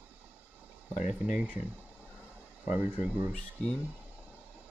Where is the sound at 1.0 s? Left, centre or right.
Right.